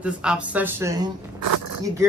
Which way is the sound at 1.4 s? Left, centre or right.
Right.